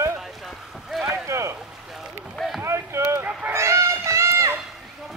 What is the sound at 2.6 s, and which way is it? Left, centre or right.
Rowboat, right.